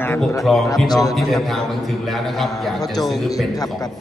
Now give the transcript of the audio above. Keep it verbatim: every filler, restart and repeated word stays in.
ผู้ปกครองพี่น้องที่เดินทางมาถึงแล้วนะครับ อยากจะซื้อเป็นของ